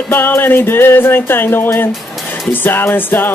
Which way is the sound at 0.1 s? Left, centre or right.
Left.